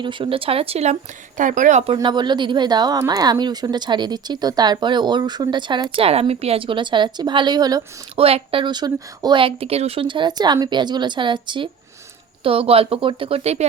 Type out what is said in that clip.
রসুনটা ছাড়াচ্ছিলাম। তারপরে অপর্ণা বললো, দিদিভাই দাও আমায়, আমি রসুনটা ছাড়িয়ে দিচ্ছি। তো তারপরে ও রসুনটা ছাড়াচ্ছে আর আমি পেঁয়াজগুলো ছাড়াচ্ছি। ভালোই হলো, ও একদিকে রসুন ছাড়াচ্ছে, আমি পেঁয়াজগুলো ছাড়াচ্ছি। তো গল্প করতে করতেই।